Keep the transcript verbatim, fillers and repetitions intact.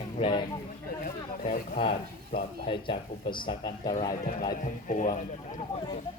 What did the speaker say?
ข็งแรง แคล้วคลาดปลอดภัยจากอุปสรรคอันตรายทั้งหลายทั้งปวง